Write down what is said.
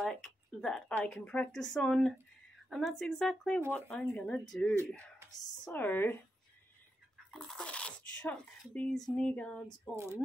That I can practice on, and that's exactly what I'm gonna do. So let's chuck these knee guards on.